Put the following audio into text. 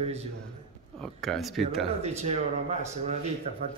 Televisione. Oh, caspita. Allora dicevano, ma se una ditta fatta